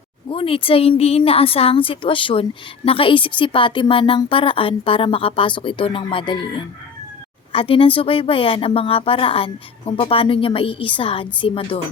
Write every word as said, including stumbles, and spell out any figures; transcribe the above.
Ngunit sa hindi inaasahang sitwasyon, nakaisip si Fatima ng paraan para makapasok ito ng madalian. Atin ang subaybayan ang mga paraan kung paano niya maiisahan si Madonna.